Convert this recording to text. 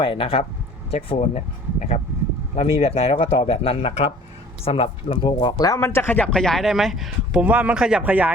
นะครับแจ็ค phone เนี่ยนะครับ เรามีแบบไหนเราก็ต่อแบบนั้นนะครับสำหรับลำโพงออกแล้วมันจะขยับขยายได้ไหมผมว่ามันขยับขยาย